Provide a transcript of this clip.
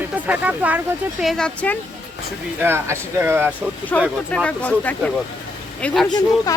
70 টাকা পার গজে পেয়ে যাচ্ছেন। 80 টাকা, 70 টাকা গজ, দেখেন। এগুলো কিন্তু।